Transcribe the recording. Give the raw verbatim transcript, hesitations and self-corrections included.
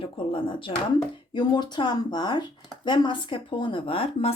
Kullanacağım. Yumurtam var ve mascarpone var.